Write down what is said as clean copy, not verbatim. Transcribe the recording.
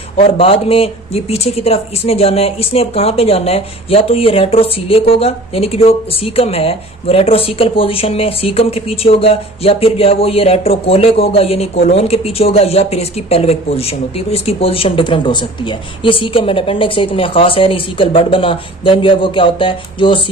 और बाद में ये पीछे की तरफ इसने जाना है। इसने अब कहाँ पे जाना है, या तो ये रेट्रोसीलियक होगा, यानी कि जो सीकम है वो रेट्रोसीकल पोजीशन में सीकम के पीछे होगा, या फिर जो है वो ये रेट्रोकोलिक होगा यानी कोलोन के पीछे होगा, या फिर इसकी पेल्विक पोजीशन होती है। तो इसकी पोजीशन डिफरेंट हो सकती है। ये caecum and appendix है, इतने खास है नहीं, सीकल बड बना, then जो है वो क्या होता है, जो।